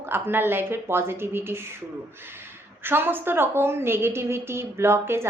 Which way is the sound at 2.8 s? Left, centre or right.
Right.